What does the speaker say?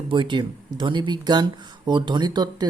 বইটি ধ্বনিবিজ্ঞান ও ধ্বনিতত্ত্বের।